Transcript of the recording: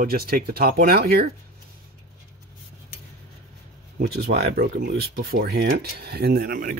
Just take the top one out here, which is why I broke them loose beforehand. And then I'm going to